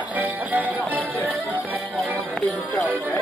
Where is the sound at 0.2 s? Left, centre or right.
Right.